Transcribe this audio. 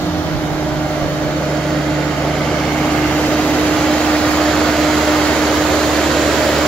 (no speech)